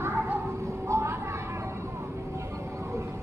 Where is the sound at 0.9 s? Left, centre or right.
Right.